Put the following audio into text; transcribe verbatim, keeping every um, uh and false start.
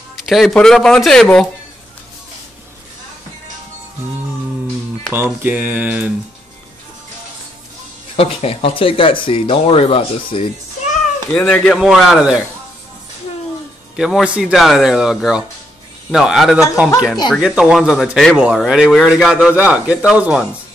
Okay, put it up on the table. Mmm, pumpkin. Okay, I'll take that seed. Don't worry about this seed. Get in there, get more out of there. Get more seeds out of there, little girl. No, out of the Out of the pumpkin. pumpkin. Forget the ones on the table already. We already got those out. Get those ones.